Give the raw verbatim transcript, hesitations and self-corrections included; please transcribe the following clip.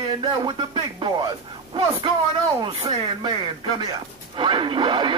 In there with the big boys. What's going on, Sandman? Come here. Roger.